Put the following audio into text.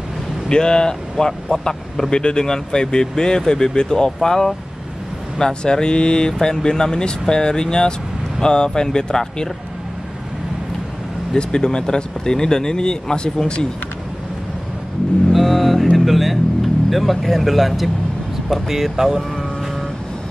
Dia kotak, berbeda dengan VBB. VBB itu oval. Nah, seri VNB 6 ini serinya VNB terakhir. Dia speedometernya seperti ini dan ini masih fungsi. Handle-nya dia pakai handle lancip seperti tahun.